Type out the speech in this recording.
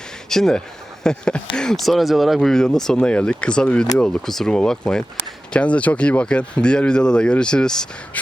Şimdi son olarak bu videonun da sonuna geldik. Kısa bir video oldu. Kusuruma bakmayın. Kendinize çok iyi bakın. Diğer videoda da görüşürüz.